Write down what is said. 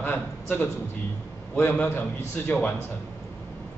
案这个主题，我有没有可能一次就完成？